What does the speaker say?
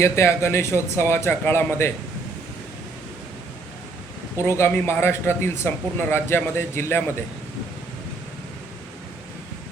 येत्या गणेशोत्सवाच्या काळामध्ये पुरोगामी महाराष्ट्रातील संपूर्ण राज्यामध्ये, जिल्ह्यामध्ये.